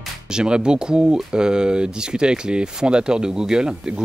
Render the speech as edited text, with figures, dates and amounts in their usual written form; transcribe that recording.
J'aimerais beaucoup discuter avec les fondateurs de Google.